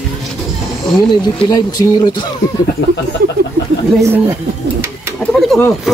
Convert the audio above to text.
Ang yun ay pilay, boksingero ito. Pilay lang. Ito ba ito? Oh.